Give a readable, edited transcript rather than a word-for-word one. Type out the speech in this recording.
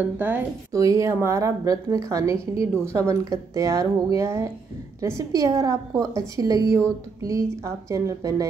बनता है। तो ये हमारा व्रत में खाने के लिए डोसा बनकर तैयार हो गया है। रेसिपी अगर आपको अच्छी लगी हो तो प्लीज़ आप चैनल पर नए।